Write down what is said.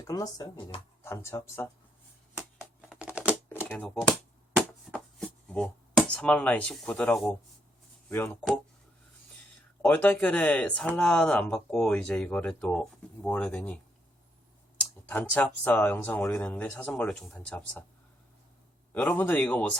끝났어요. 이제 단체 합사 이렇게 해놓고 뭐 3한라인 19드라고 외워놓고 얼떨결에 산란은 안 받고 이제 이거를 또 뭘 해야 되니, 단체 합사 영상 올리게 됐는데 사슴벌레충 단체 합사. 여러분들 이거 뭐.